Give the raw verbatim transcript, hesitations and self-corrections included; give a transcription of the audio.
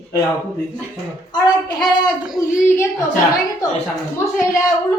এই আও তুই। ওরা হ্যাঁ উজি গেতো বানা গেতো আচ্ছা, এই সামনে। মশাইরা।